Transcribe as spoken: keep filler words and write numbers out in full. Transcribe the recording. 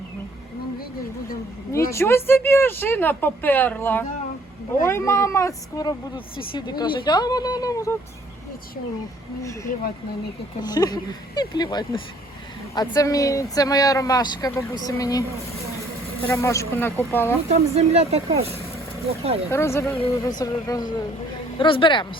Ну, видишь, будемо. Нічого собі ожина поперла. Да. Ой, мама, скоро будуть сусіди кажуть, а вона нам тут. Нічого, мені плевать на них, яке може. І плевать на. А це, мій, це моя ромашка, бабуся мені ромашку накопала. Ну, там земля така ж, плохая. Роз, роз, роз, розберемось.